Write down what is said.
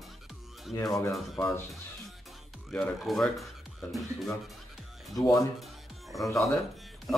Nie mogę na to patrzeć. Biorę kubek, ten obsługa. W dłoń, oranżady.